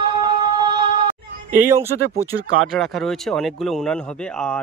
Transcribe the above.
এই অংশতে প্রচুর কাঠ রাখা রয়েছে, অনেকগুলো উনান হবে। আর